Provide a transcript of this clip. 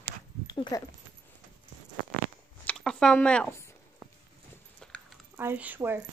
Okay. I found my elf. I swear.